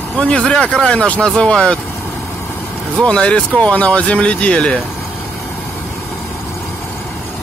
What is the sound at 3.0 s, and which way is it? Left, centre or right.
Speech, centre.